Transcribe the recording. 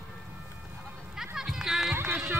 一回一回。